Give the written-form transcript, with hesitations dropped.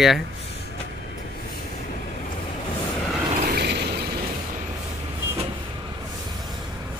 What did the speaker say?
गया है।